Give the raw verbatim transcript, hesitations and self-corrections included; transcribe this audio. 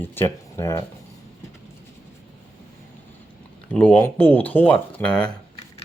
เจ็ดนะฮะ หลวงปู่ทวดนะ